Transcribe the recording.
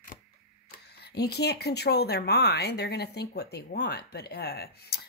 And you can't control their mind. They're going to think what they want. But